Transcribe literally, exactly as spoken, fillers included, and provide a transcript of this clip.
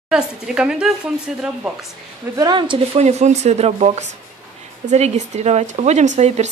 Здравствуйте, рекомендую функции Dropbox. Выбираем в телефоне функцию Dropbox. Зарегистрировать. Вводим свои персональные.